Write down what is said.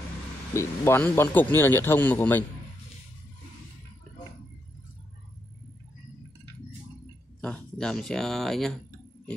Bị bón cục như là nhựa thông của mình. Rồi, giờ mình sẽ ấy nhá.